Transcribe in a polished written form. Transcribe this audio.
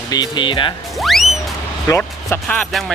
DT นะ รถสภาพยัง